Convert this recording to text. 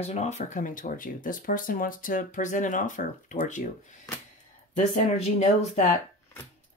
There's an offer coming towards you. This person wants to present an offer towards you. This energy knows that